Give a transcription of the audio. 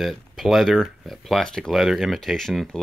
That pleather, that plastic leather, imitation